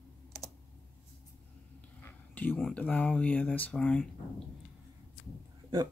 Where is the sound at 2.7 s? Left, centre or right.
Centre.